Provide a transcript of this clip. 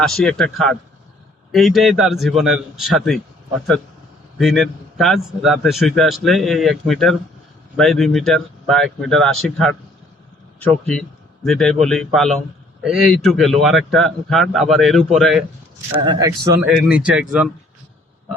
80 একটা খাট, এইটাই তার জীবনের সাথী। অর্থাৎ দিনের কাজ, রাতে শুইতে আসলে এই 1 metre by 2 metre বা 1 মিটার 80 খাট, চৌকি যেটাই বলি, পালং, এইটুকু লোহার একটা খাট, আবার এর উপরে একজন, এর নিচে একজন।